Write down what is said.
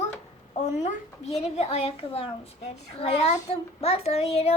Onunla yeni bir ayakkabı almış. Hayatım bak sana yeni.